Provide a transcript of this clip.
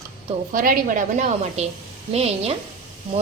તો ફરાળી વડા બનાવવા માટે મેં અહીંયા